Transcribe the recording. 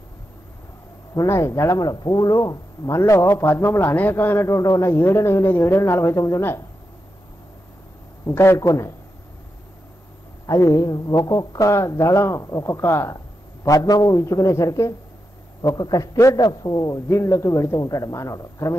ఉన్నాయి దళములు, పువ్వులు. మనలో పద్మములు అనేకమైనటువంటి ఉన్నాయి. 7 లేదు, 7 49 ఉన్నాయి, ఇంకా ఎక్కువ ఉన్నాయి. అది ఒక్కొక్క దళం ఒక్కొక్క పద్మము విచ్చుకునేసరికి ఒక్కొక్క స్టేట్ ఆఫ్ దీనిలోకి వెళుతూ ఉంటాడు మానవుడు. క్రమేణా.